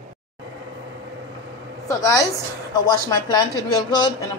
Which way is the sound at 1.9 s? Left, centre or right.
Centre.